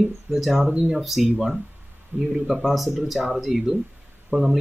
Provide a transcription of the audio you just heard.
The charging of C1, ഈ ഒരു capacitor charge ചെയ്തു. അപ്പോൾ നമ്മൾ